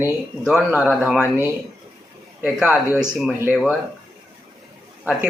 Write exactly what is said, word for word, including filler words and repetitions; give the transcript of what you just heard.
दोन नराधमांनी एका आदिवासी महिलेवर अति.